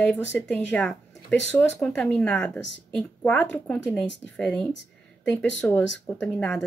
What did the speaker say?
Aí você tem já pessoas contaminadas em 4 continentes diferentes, tem pessoas contaminadas.